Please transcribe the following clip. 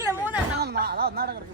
മൂന്നെണ്ണം. അതാ ഒന്നാടെ.